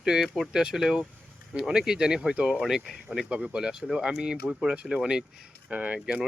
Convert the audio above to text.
পড়তে আসলেও অনেকেই জানি হয়তো অনেকভাবে বলে, আসলেও আমি বই পড়ে আসলে অনেক জ্ঞান।